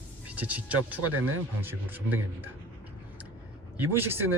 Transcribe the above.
빛이 직접 투과되는 방식으로 점등됩니다. EV6는